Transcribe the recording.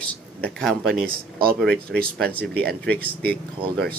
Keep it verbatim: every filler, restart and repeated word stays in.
The companies operate responsibly and treat stakeholders.